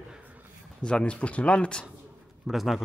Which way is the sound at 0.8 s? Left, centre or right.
Centre.